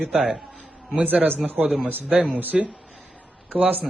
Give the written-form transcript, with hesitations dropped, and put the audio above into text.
Вітаю! Ми зараз знаходимося в Даймусі. Класне.